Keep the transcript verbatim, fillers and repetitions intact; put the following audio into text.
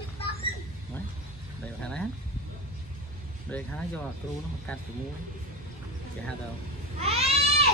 ណាដេកខាងណាដេកហើយយកអាគ្រូនោះមកកាត់ជាមួយគេហៅថា។